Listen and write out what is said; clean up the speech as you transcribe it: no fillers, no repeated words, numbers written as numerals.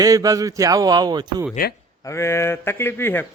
બે બાજુથી આવો આવો છું હે. હવે તકલીફ એ છે.